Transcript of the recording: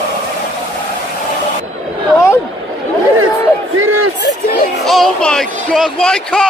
Oh my God, why can't?